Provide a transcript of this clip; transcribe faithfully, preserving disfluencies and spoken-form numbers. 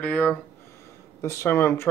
Video. This time I'm trying.